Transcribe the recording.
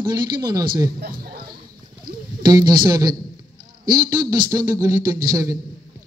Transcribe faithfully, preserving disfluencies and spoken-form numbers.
Guli kiman ase? Twenty seven. এইটো পিষ্টনটো গুলি twenty seven.